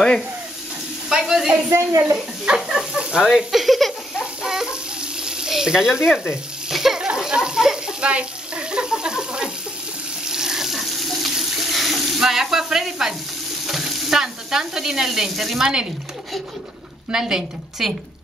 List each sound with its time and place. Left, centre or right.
1.0 s speech: centre
1.7 s speech: right
2.7 s a woman's voice: centre
3.3 s speech: centre
4.2 s frying: centre
6.7 s sizzle: centre
7.1 s frying: centre
10.2 s water tap: centre
13.7 s sizzle: centre
17.1 s a woman's voice: centre